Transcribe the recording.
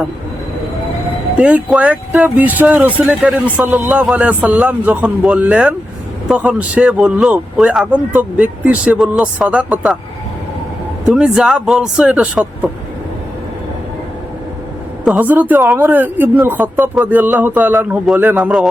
এই কয়েকটা বিষয় রসুল করিম সাল্লাল্লাহু আলাইহি সাল্লাম যখন বললেন, তখন সে বলল, ওই আগন্তুক ব্যক্তি সে বলল, সাদাকতা, তুমি যা বলছো এটা সত্য। তো হযরত ওমর ইবনুল খাত্তাব রাদিয়াল্লাহু তাআলা আনহু বলেন, আমরা